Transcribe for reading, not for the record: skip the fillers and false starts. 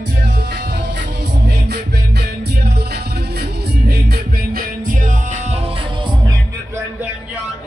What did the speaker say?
Independent girl, independent girl, independent girl.